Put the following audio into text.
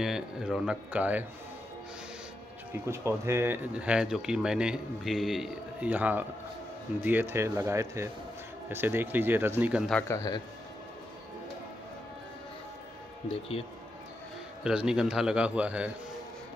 रौनक काय, चूँकि कुछ पौधे हैं जो कि मैंने भी यहाँ दिए थे, लगाए थे। जैसे देख लीजिए रजनीगंधा का है, देखिए रजनीगंधा लगा हुआ है।